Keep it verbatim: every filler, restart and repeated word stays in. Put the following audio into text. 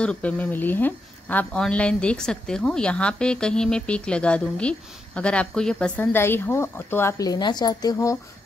रुपये में मिली है। आप ऑनलाइन देख सकते हो, यहाँ पे कहीं मैं पिक लगा दूंगी। अगर आपको ये पसंद आई हो तो आप लेना चाहते हो।